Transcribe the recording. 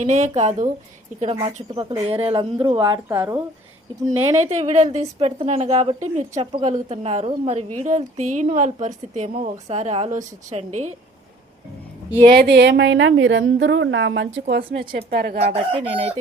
నేనే కాదు, ఇక్కడ మా చుట్టుపక్కల ఏరియాలు అందరూ వాడతారు. ఇప్పుడు నేనైతే వీడియోలు తీసి పెడుతున్నాను కాబట్టి మీరు చెప్పగలుగుతున్నారు. మరి వీడియోలు తీయని వాళ్ళ పరిస్థితి ఏమో ఒకసారి ఆలోచించండి. ఏది ఏమైనా మీరందరూ నా మంచి కోసమే చెప్పారు కాబట్టి నేనైతే.